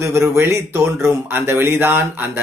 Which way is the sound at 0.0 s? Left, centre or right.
Right.